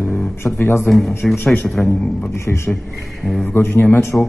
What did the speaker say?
Przed wyjazdem, czy jutrzejszy trening, bo dzisiejszy w godzinie meczu.